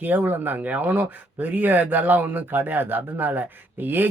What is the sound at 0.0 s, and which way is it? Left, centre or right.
Speech, right.